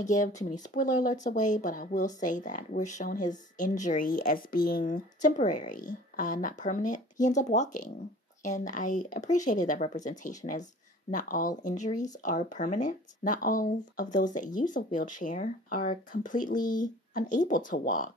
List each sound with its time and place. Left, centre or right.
0.0 s speech: left